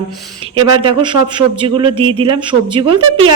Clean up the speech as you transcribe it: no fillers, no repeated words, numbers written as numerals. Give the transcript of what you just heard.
এবার দেখো সব সবজিগুলো দিয়ে দিলাম। সবজি বলতে পেঁয়াজ।